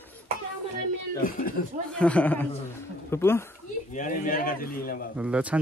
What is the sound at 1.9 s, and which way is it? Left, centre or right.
Speech, centre.